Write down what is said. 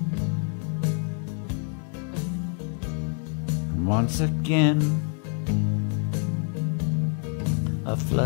And once again, a flood.